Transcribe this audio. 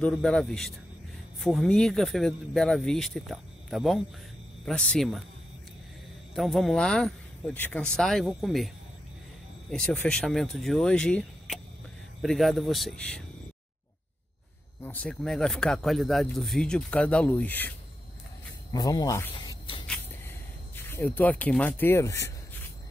Bela Vista. Formiga, Fervedouro Bela Vista e tal, tá bom? Pra cima. Então vamos lá, vou descansar e vou comer. Esse é o fechamento de hoje. Obrigado a vocês. Não sei como é que vai ficar a qualidade do vídeo por causa da luz. Mas vamos lá. Eu tô aqui em Mateiros.